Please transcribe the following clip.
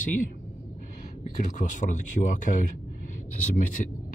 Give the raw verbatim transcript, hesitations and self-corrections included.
C U. We could of course follow the Q R code to submit it.